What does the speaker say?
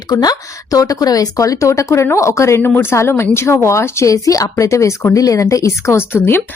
పెట్టుకున్న తోటకూర వేసుకోవాలి. తోటకూరను ఒక 2-3 సార్లు మంచిగా వాష్ చేసి అప్పుడైతే వేసుకోండి, లేదంటే ఇసుక వస్తుంది.